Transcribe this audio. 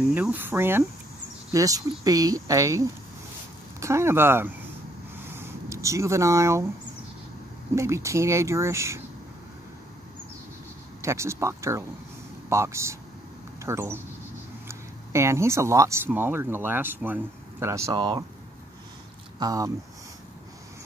New friend. This would be a kind of a juvenile, maybe teenager-ish Texas box turtle. And he's a lot smaller than the last one that I saw.